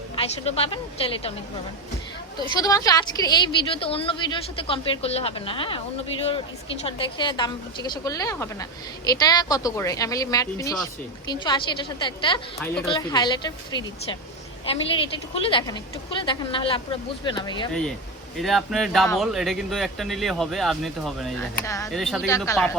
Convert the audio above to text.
Eyeshadow পাবেন, চাইলে এটাও নিতে পারবেন। তো শুধুমাত্র আজকের এই ভিডিওতে, অন্য ভিডিওর সাথে কম্পেয়ার করলে হবে না, হ্যাঁ, অন্য ভিডিওর স্ক্রিনশট দেখে দাম জিজ্ঞাসা করলে হবে না। এটা কত করে? Emily mat finish? 380। 380। এটার সাথে একটা highlighter free। Highlighter free দিচ্ছে। এমিলির এটা একটু খুলে দেখেন, একটু খুলে দেখেন, না হলে আপনারা বুঝবে না ভাইয়া। এই যে এটা আপনার ডাবল, এটা কিন্তু একটা নিলেই হবে, আর নিতে হবে না। এই দেখেন, এর সাথে কিন্তু দুইটা colour। পাপা।